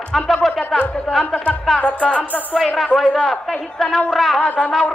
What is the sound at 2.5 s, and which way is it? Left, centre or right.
Speech, centre.